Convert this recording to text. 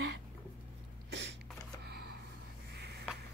That.